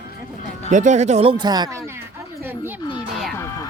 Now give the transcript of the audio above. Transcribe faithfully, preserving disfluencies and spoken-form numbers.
เดี๋ยวเจ้าเขาจะลงฉาก ไปนะเอาอยู่ในเงียบนี่เลยอ่ะ